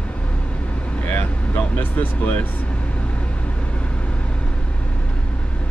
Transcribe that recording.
Yeah, don't miss this place.